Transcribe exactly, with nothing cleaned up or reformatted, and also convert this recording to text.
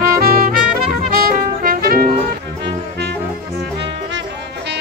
(no speech)